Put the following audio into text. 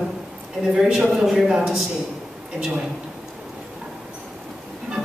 In the very short film you're about to see. Enjoy.